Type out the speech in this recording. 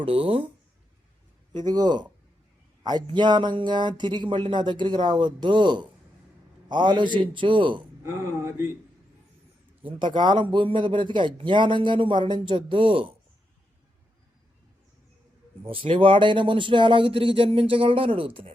ఇదిగో అజ్ఞానంగా తిరిగి మళ్ళీ నా దగ్గరికి రావద్దు, ఆలోచించు. అది ఇంతకాలం భూమి మీద బ్రతికి అజ్ఞానంగా నువ్వు మరణించొద్దు. ముసలివాడైన మనుషుడు ఎలాగ తిరిగి జన్మించగలడు అని అడుగుతున్నాడు.